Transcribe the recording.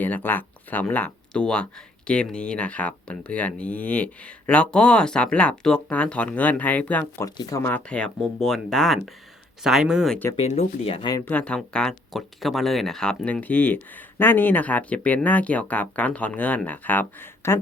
หลักๆสำหรับตัวเกมนี้นะครับเพื่อนๆนี้แล้วก็สำหรับตัวการถอนเงินให้เพื่อนกดคลิกเข้ามาแถบมุมบนด้าน ซ้ายมือจะเป็นรูปเหรียญให้เพื่อนทำการกดคลิกเข้ามาเลยนะครับหนึ่งที่หน้านี้นะครับจะเป็นหน้าเกี่ยวกับการถอนเงินนะครับขั้น